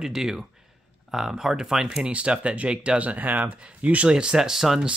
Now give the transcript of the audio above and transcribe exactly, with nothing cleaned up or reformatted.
To do. Um, hard to find Penny stuff that Jake doesn't have. Usually it's that Sun.